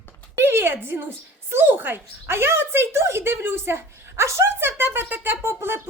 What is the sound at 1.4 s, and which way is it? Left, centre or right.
Speech, right.